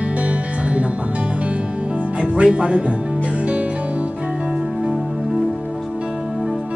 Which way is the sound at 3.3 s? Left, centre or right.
Right.